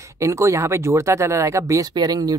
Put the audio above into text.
इनको यहाँ पे जोड़ता चला जाएगा, बेस पेयरिंग।